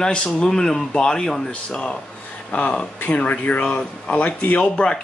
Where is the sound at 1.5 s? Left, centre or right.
Left.